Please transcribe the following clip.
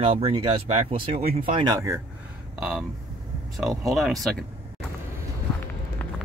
And I'll bring you guys back. We'll see what we can find out here. So hold on a second.